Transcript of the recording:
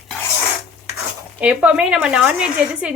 எப்போவுமே நம்ம நான்வெஜ் எது.